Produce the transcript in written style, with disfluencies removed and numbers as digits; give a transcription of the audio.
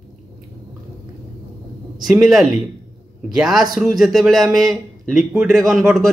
Similarly, ଗ୍ୟାସ୍ରୁ ଯେତେବେଳେ ଆମେ ଲିକ୍ୱିଡ଼ରେ convert.